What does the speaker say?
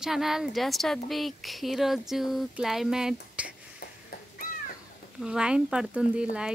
Channel just Advik. ఈరోజు climate rain పడుతుంది.